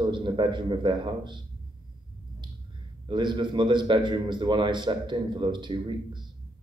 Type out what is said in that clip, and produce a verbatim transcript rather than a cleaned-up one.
In the bedroom of their house. Elizabeth's mother's bedroom was the one I slept in for those two weeks.